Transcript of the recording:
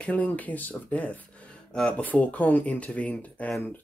Killing Kiss of Death, before Kong intervened and